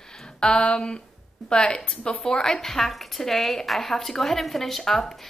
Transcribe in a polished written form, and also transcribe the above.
But before I pack today, I have to go ahead and finish up.